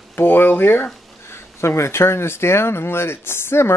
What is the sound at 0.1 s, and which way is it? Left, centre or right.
Speech, left.